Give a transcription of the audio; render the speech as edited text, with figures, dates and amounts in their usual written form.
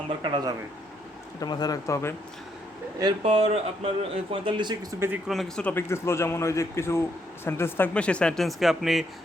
Number কাটা যাবে, এটা মাথায় রাখতে হবে। এরপর আপনার 45-এ কিছু ব্যতিক্রমে কিছু টপিক দিছিল, যেমন ওই যে কিছু সেন্টেন্স থাকবে, সেই সেন্টেন্সকে আপনি